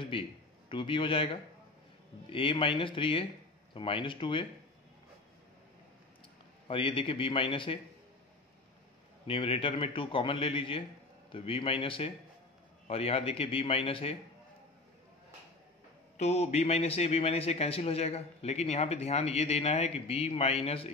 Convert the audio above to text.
B 2b हो जाएगा, a minus 3a तो माइनस 2a, और ये देखिए b minus ए, न्यूमरेटर में 2 कॉमन ले लीजिए तो b minus ए, और यहाँ देखिए b minus ए, तो b minus a b minus a cancel हो जाएगा। लेकिन यहाँ पे ध्यान ये देना है कि b minus